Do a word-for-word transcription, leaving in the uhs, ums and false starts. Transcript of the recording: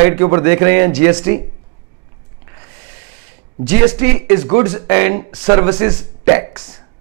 के ऊपर देख रहे हैं G S T. G S T is goods and services tax.